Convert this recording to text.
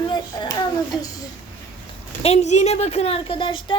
Emziğine bakın arkadaşlar.